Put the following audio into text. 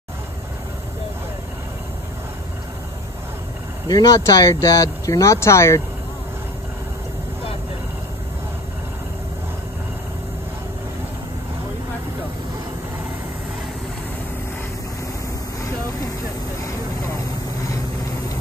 So good. You're not tired, Dad. You're not tired. You got this. 45 to go. So consistent. Beautiful.